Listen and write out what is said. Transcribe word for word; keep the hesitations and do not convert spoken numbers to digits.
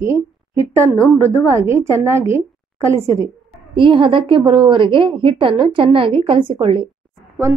ಹಿಟ್ಟನ್ನು ಮೃದುವಾಗಿ ಚೆನ್ನಾಗಿ ಕಲಿಸಿರಿ. ಈ ಹದಕ್ಕೆ ಬರುವವರೆಗೆ ಹಿಟ್ಟನ್ನು ಚೆನ್ನಾಗಿ ಕಲಸಿಕೊಳ್ಳಿ. ಒಂದು.